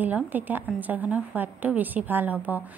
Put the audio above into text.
ল'ম, তেতিয়া আঞ্জাখনৰ সোৱাদটো বেছি ভাল হ'ব।